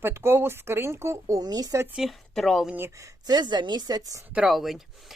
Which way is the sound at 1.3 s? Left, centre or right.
Right.